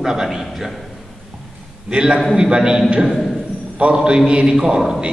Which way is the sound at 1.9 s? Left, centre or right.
Right.